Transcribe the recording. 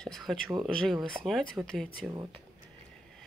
Сейчас хочу жилы снять вот эти вот.